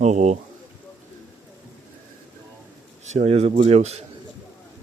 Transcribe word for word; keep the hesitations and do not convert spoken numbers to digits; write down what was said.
Ого. Все, я заблудився.